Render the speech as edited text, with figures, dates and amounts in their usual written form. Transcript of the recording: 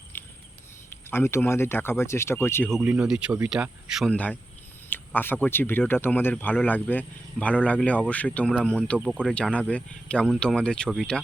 আমি তোমাদের দেখাবার চেষ্টা করছি হুগলি নদীর ছবিটা সন্ধ্যায়। আশা করছি ভিডিওটা তোমাদের ভালো লাগবে। ভালো লাগলে অবশ্যই তোমরা মন্তব্য করে জানাবে কেমন তোমাদের ছবিটা।